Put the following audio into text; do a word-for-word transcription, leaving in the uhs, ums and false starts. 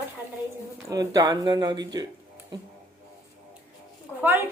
ঠান্ডা লেগেছে। ঠান্ডা না কিছু। ফল।